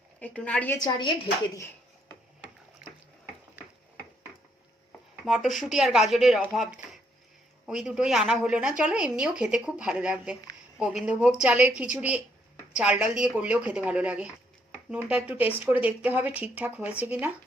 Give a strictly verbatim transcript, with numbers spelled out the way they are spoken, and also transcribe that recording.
একটু নাড়িয়ে চাড়িয়ে ঢেকে দিই। মটরশুঁটি আর গাজরের অভাব, ওই দুটোই আনা হলো না। চলো, এমনিও খেতে খুব ভালো লাগবে। গোবিন্দভোগ চালের খিচুড়ি চাল ডাল দিয়ে করলেও খেতে ভালো লাগে। নুনটা একটু টেস্ট করে দেখতে হবে ঠিকঠাক হয়েছে কি না।